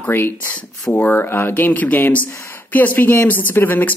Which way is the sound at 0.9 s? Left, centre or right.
Left.